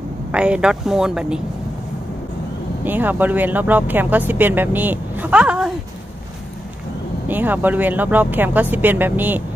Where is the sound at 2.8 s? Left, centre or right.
Centre.